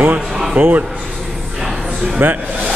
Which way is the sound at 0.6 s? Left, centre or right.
Right.